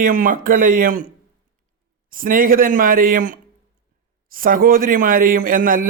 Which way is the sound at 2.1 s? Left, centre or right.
Right.